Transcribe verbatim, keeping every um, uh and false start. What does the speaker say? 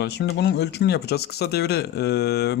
Şimdi bunun ölçümünü yapacağız. Kısa devre e,